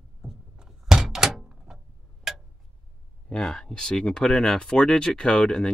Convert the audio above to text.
Yeah, so you can put in a 4-digit code and then